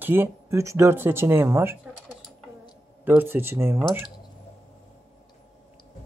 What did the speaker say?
2, 3, 4 seçeneğim var. 4 seçeneğim var.